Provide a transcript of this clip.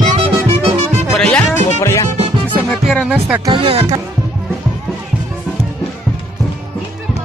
¿Por allá o por allá? Si se metieran a esta calle de acá.